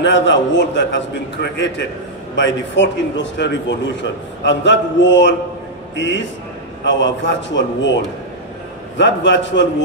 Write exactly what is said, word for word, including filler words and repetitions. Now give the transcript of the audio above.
Another world that has been created by the fourth industrial revolution, and that world is our virtual world. That virtual.